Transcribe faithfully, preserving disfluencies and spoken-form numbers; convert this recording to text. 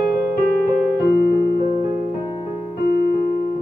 (no speech)